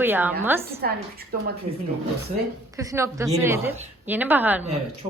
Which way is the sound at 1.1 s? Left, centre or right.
Right.